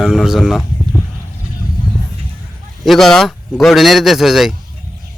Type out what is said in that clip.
জন্য। ই কর, গরু নেড়ে হয়ে যায়।